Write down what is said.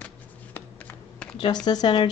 Justice energy.